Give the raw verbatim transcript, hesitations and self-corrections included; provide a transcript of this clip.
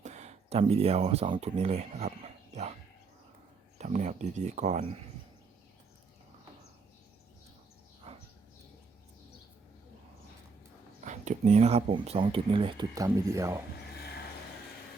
จำ EDL สองจุดนี้เลยนะครับ เดี๋ยว ทำแนวดีๆก่อน จุดนี้นะครับผมสองจุดนี้เลยจุดจำ EDL.